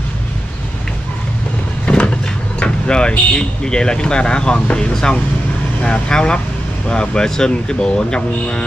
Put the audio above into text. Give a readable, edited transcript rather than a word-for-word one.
Rồi như vậy là chúng ta đã hoàn thiện xong tháo lắp và vệ sinh cái bộ nhông.